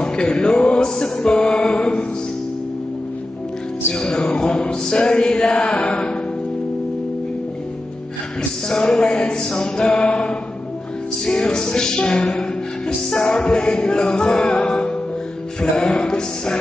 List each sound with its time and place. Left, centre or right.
0.0 s music: centre
3.9 s music: centre
8.6 s music: centre